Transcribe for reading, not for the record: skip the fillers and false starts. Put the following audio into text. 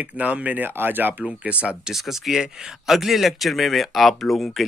नाम मैंने आज आप लोगों के साथ डिस्कस किए। अगले लेक्चर में मैं आप लोगों के।